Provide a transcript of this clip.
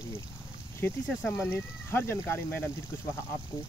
खेती से संबंधित हर जानकारी मैं रणधीर कुशवाहा आपको।